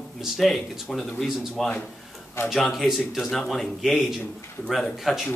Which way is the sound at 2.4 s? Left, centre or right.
Left.